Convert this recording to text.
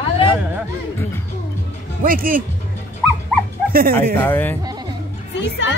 Whisky. Ahí está, ve.